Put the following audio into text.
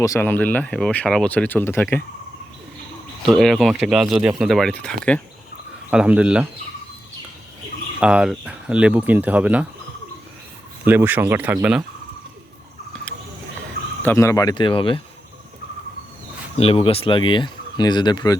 বছর আলহামদুলিল্লাহ এভাবে সারা বছরই চলতে থাকে। তো এরকম একটা গাছ যদি আপনাদের বাড়িতে থাকে আলহামদুলিল্লাহ আর লেবু কিনতে হবে না, লেবুর সংকট থাকবে না। তো আপনারা বাড়িতে এভাবে লেবু গাছ লাগিয়ে নিজেদের প্রয়োজন।